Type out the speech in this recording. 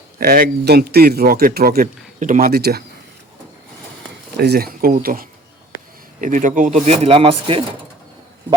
একদম তীর, rocket rocket. এটা মাদিটা। এই যে কবুতর, এই দুইটা কবুতর দিয়ে দিলাম আজকে।